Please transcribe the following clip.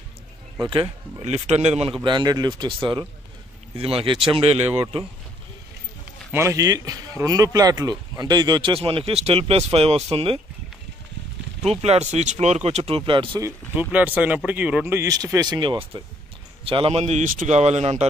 Okay, lift అనేది మనకు branded lift ఇస్తారు. ఇది మనకి హెచ్ఎండిఏ లేఅవుట్. మనకి రెండు ప్లాట్లు అంటే ఇది వచ్చేసి మనకి స్టెల్ ప్లస్ 5 వస్తుంది. 2 ప్లాట్స్ ఈచ్ ఫ్లోర్కి వచ్చి 2 ప్లాట్స్. 2 ప్లాట్స్ అయినప్పటికీ ఇవి రెండు ఈస్ట్ ఫేసింగే వస్తాయి. చాలామంది ఈస్ట్ కావాలని అంటారు.